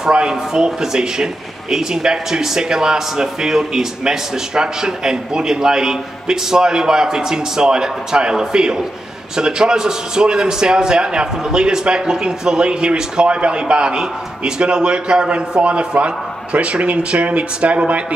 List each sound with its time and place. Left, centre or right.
0.0 s a man's voice: centre